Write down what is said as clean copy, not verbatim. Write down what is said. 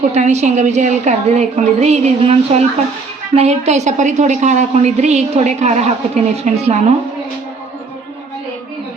ಪುಟಾಣಿ ಶೇಂಗಾ ಬೀಜ ಎಲ್ಲ ಕರ್ದಿದ್ದು ಹಾಕೊಂಡಿದ್ರಿ. ಈಗ ಇದನ್ನೊಂದು ಸ್ವಲ್ಪ ನಾ ಹಿಟ್ಟು ಐಸಪರಿ ಥೋಡೆ ಖಾರ ಹಾಕೊಂಡಿದ್ರಿ. ಈಗ ಥೋಡೆ ಖಾರ ಹಾಕೋತೀನಿ ಫ್ರೆಂಡ್ಸ್ ನಾನು.